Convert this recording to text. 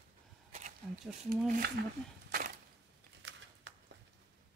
Hancur semua ini tempatnya.